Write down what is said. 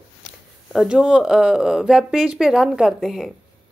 जो web page पे run करते हैं।